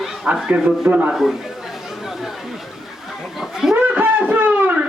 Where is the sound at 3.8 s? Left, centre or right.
Right.